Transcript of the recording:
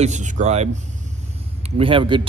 Please subscribe. We have a good